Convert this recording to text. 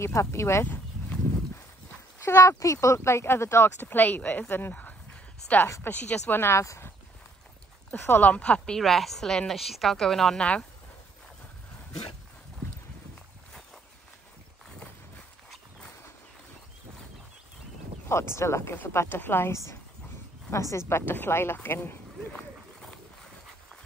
Your puppy with. She'll have people like other dogs to play with and stuff, but she just won't have the full-on puppy wrestling that she's got going on now. Pod's still looking for butterflies. That's his butterfly looking.